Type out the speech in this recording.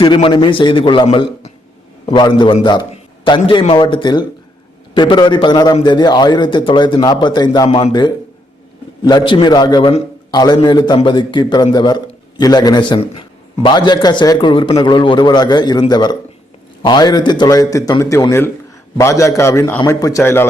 திருமணமே செய்து கொள்ளாமல் வாழ்ந்து வந்தார். தஞ்சை மாவட்டத்தில் பிப்ரவரி 16ஆம் தேதி 1945ஆம் ஆண்டு லட்சுமி ராகவன் அலமேலு தம்பதிக்கு பிறந்தவர் இல கணேசன். பாஜக செயற்குழு உறுப்பினர்களுள் ஒருவராக இருந்தவர். 1991இல் பாஜகவின் அமைப்பு செயலாளர்.